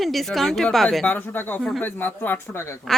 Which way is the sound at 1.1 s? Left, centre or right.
Left.